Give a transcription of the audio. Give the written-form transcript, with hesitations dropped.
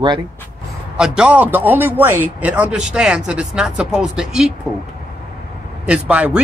Ready? A dog, the only way it understands that it's not supposed to eat poop is by